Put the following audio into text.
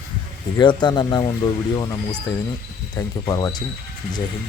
ಈಗ ಹೇಳ್ತಾ ನನ್ನ ಒಂದು ವಿಡಿಯೋವನ್ನು ಮುಗಿಸ್ತಾ ಇದ್ದೀನಿ. Thank you for watching. Jai Hind.